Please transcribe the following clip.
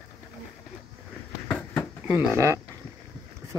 Bunlara.